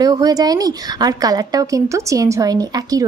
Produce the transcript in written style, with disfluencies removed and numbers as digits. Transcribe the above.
হয়ে যায়নি আর কালারটাও কিন্তু চেঞ্জ হয়নি, একই।